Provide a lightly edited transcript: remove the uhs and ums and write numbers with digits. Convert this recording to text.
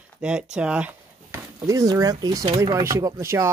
That, well, these ones are empty, so they probably should go up in the shop.